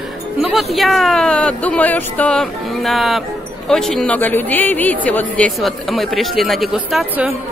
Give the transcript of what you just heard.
Ну вот я думаю, что очень много людей. Видите, вот здесь вот мы пришли на дегустацию.